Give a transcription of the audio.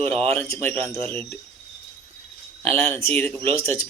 ஒரு ஆரஞ்சு மாதிரி கலந்து ஒரு ரெட்டு நல்லா இருந்துச்சு. இதுக்கு ப்ளவுஸ் தைச்சி.